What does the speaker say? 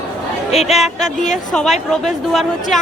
এটা একটা দিয়ে সবাই প্রবেশ দুয়ার হচ্ছে।